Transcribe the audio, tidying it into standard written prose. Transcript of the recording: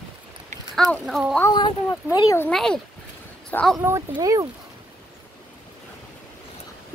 I don't know. I don't have too much videos made, so I don't know what to do.